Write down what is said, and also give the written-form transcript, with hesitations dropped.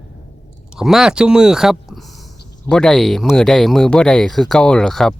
ก็มาซุมื้อครับ บ่ได้มื้อได้มื้อบ่ได้คือเก่าล่ะครับ